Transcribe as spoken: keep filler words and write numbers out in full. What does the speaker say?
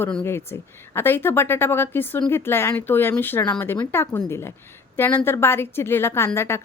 करून घ्यायचं आहे. आता इथं बटाटा बघा किसून घेतला आहे आणि तो या मिश्रणामध्ये मी टाकून दिला आहे. त्यानंतर बारीक चिरलेला कांदा टाकला.